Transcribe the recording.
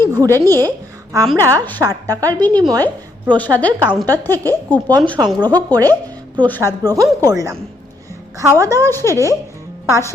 ঘুরে নিয়ে আমরা 60 টাকার বিনিময়ে প্রসাদের কাউন্টার থেকে কুপন সংগ্রহ করে প্রসাদ গ্রহণ করলাম। খাওয়া দাওয়া সেরে পাশে।